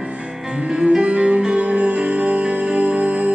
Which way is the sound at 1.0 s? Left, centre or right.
Right.